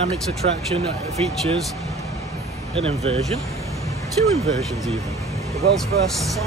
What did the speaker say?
Dynamics attraction features an inversion, two inversions even. The world's first.